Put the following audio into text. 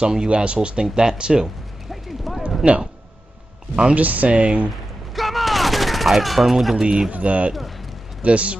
Some of you assholes think that too. No. I'm just saying I firmly believe that this